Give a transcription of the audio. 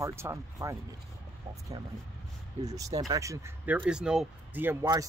Hard time finding it off camera here. Here's your stamp action. There is no DMY